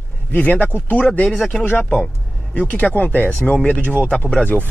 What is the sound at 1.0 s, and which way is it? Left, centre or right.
Speech, centre.